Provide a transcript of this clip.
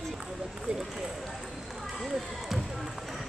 我是这个错。